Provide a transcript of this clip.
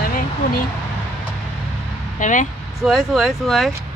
วยไหมคู่นี้ เห็นไหม สวยสวยสวย